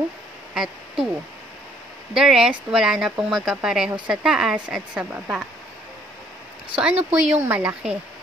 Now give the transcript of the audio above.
at 2. The rest, wala na pong magkapareho sa taas at sa baba. So, ano po yung malaki?